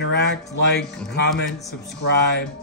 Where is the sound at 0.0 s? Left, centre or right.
Left.